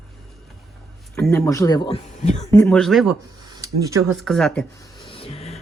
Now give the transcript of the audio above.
Неможливо, неможливо нічого сказати.